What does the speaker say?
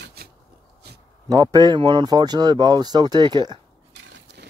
Not a painting one unfortunately, but I'll still take it.